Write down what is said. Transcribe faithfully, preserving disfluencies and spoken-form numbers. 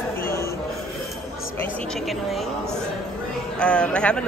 The spicy chicken wings. Um, I have another.